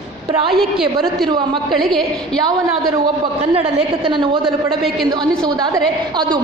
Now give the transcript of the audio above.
ಪ್ರಾಯಕ್ಕೆ ಬರುತ್ತಿರುವ ಮಕ್ಕಳಿಗೆ ಯಾವನಾದರೂ ಒಬ್ಬ ಕನ್ನಡ ಲೇಖಕನನ್ನು ಓದಲು ಕೊಡಬೇಕೆಂದು ಅನ್ನಿಸುವುದಾದರೆ ಅದು.